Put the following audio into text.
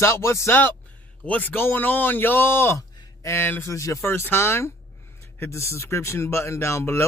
What's up? What's up? What's going on, y'all? And this is your first time, hit the subscription button down below.